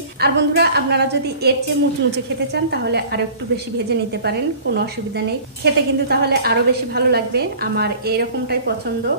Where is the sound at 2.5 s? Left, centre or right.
Right.